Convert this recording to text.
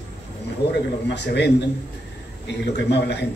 Lo mejor es que lo que más se venden y lo que más la gente.